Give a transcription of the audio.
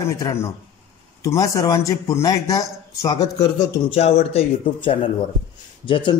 मित्रांनो, तुम्हा सर्वांचे पुन्हा एकदा स्वागत करतो तुमच्या आवडत्या यूट्यूब चॅनलवर, ज्याचं.